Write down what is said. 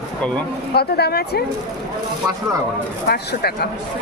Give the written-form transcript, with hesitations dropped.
কত? কত দাম আছে? 500 টাকা করে। 500 টাকা।